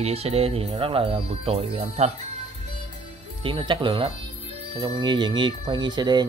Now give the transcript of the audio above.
Đĩa CD thì nó rất là vượt trội về âm thanh, tiếng nó chất lượng lắm. Trong nghi về nghi cũng phải nghi CD.